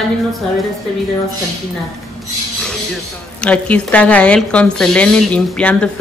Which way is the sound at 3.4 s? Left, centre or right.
Centre.